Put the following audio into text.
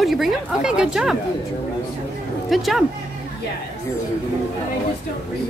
Did you bring them? Okay, good job. Good job. Yes. I just don't.